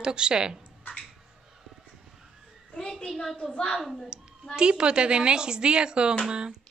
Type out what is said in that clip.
Το ξέρω. Πρέπει να το βάλουμε. Τίποτα δεν έχεις δει ακόμα.